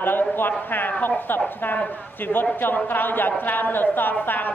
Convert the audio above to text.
ឡូវគាត់50 60ឆ្នាំ ជីវិតចុងក្រោយយ៉ាងច្រើននៅសល់